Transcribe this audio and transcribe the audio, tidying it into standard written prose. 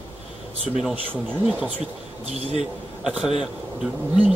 Ce mélange fondu est ensuite divisé à travers de